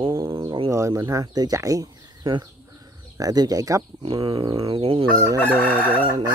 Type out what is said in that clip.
Con người mình ha, tiêu chảy, tiêu chảy cấp của người đưa cho.